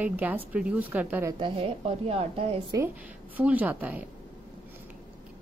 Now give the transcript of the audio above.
Gas produce करता रहता है और ये आटा ऐसे फूल जाता है।